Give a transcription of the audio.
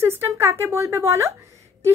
System কাকে বলবে বলো?